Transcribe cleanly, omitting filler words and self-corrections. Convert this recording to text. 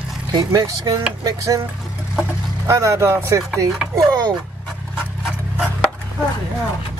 Keep mixing, mixing, and add our 50, whoa, bloody hell.